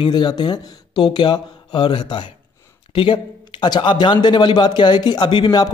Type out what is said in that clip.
दे जाते हैं तो क्या रहता है, ठीक है। अच्छा, आप ध्यान देने वाली बात क्या है कि अभी भी मैं आपको